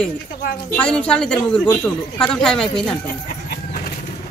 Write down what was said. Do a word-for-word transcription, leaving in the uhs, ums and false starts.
పది నిమిషాలు ఇద్దరు ముగ్గురు కొడుతుండు, కథం టైం అయిపోయింది అంటుండు.